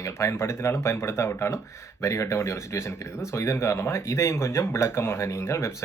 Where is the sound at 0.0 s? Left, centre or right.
Left.